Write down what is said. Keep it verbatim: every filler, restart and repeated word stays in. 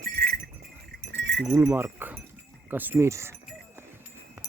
Gulmarg, Kashmir.